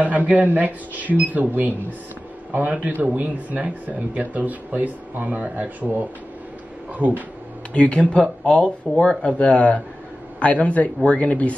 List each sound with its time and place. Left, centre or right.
0.0 s speech: right
7.7 s speech: centre